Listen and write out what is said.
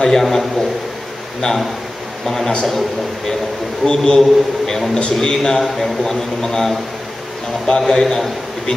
Yaman po ng mga nasa loob nun. Meron pong krudo, meron gasolina, meron kung ano ng mga bagay na.